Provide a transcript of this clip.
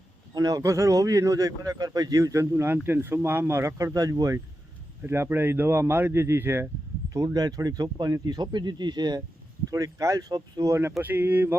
અને અઘસર હોવી ન જોઈએ ખરેખર ભાઈ, જીવ જંતુના આમ તેમ સુમાહામાં રખડતા જ હોય. એટલે આપણે એ દવા મારી દીધી છે. તુરદાળ થોડીક સોંપવાની હતી, સોંપી દીધી છે. થોડીક કાલ સોંપશું અને પછી.